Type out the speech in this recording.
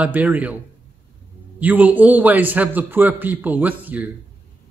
Burial. You will always have the poor people with you.